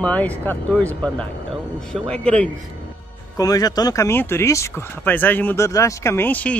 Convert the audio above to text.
Mais 14 para andar, então o chão é grande. Como eu já tô no caminho turístico, a paisagem mudou drasticamente e